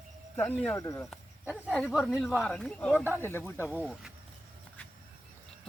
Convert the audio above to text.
தண்ணியா விட்டுக்கிறேன். என்ன சரி போற நில் வார நீ போட்டாலும் இல்லை வீட்டை போ.